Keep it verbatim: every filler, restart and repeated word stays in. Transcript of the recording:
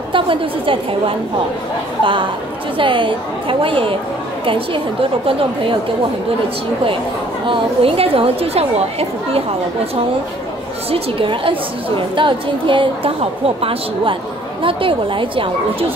大部分都是在台湾哈，把就在台湾也感谢很多的观众朋友给我很多的机会。呃，我应该怎么？就像我 F B 好了，我从十几个人、二十几个人到今天刚好破八十万。那对我来讲，我就是。